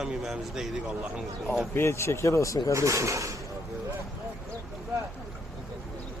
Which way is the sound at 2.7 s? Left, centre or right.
Right.